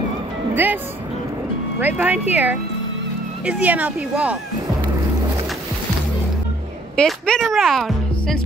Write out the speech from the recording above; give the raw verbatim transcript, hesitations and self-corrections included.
This, right behind here, is the M L P wall. It's been around since